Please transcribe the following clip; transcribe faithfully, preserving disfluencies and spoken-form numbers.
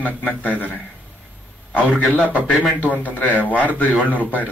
ನಕ್ ನಗ್ತಾ ಇದ್ದಾರೆ. ಅವ್ರಿಗೆಲ್ಲ ಪೇಮೆಂಟ್ ಅಂತಂದ್ರೆ ವಾರದ ಏಳ್ನೂರು ರೂಪಾಯಿ.